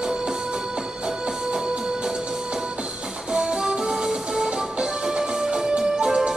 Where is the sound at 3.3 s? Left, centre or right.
Right.